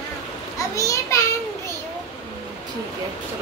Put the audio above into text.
अभी ये पहन रही हूँ। ठीक है, चलो।